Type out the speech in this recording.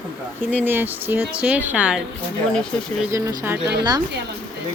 কিনে নিয়ে আসছি হচ্ছে শার্ট, মনি শ্বশুরের জন্য শার্ট আনলাম।